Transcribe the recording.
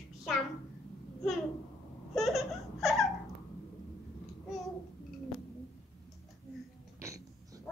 Sam.